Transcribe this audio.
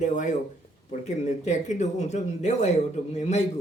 દેવા આવ્યો, પણ કે મેં તે કીધું હું તમને દેવા આવ્યો તો મેં માગ્યું.